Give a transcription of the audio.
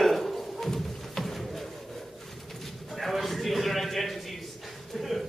Now I steal their identities.